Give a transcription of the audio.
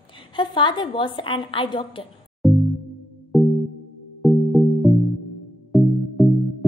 Her father was an eye doctor.